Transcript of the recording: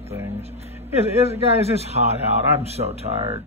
Things. Guys, it's hot out. I'm so tired.